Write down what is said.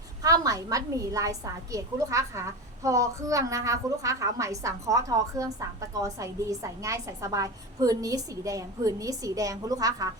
ผ้าไหมมัดหมี่ลายสาเกตคุณลูกค้าขาทอเครื่องนะคะ คุณลูกค้าขาไหมสังเคราะห์ทอเครื่องสามตะกอใส่ดีใส่ง่ายใส่สบายผืนนี้สีแดงผืนนี้สีแดงคุณลูกค้าขา